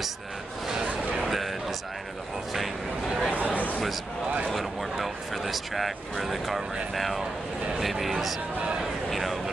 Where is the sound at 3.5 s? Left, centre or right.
Left.